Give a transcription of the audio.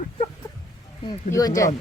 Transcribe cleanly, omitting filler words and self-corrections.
이거 이제.